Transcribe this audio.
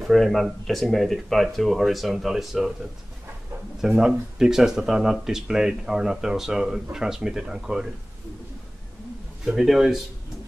Frame and decimated by 2 horizontally so that the pixels that are not displayed are not also transmitted and coded. The video is